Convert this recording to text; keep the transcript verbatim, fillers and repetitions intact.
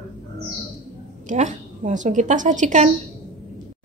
Ya, langsung kita sajikan.